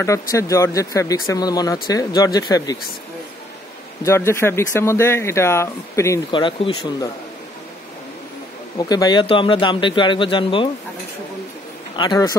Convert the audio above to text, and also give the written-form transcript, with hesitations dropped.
এটা হচ্ছে জর্জেট ফ্যাব্রিক্সের মধ্যে, মনে হচ্ছে georgette fabrics, georgette ফ্যাব্রিক্সের মধ্যে এটা প্রিন্ট করা, খুবই সুন্দর। ওকে ভাইয়া, তো আমরা দামটা একটু আরেকবার জানবো। 1850।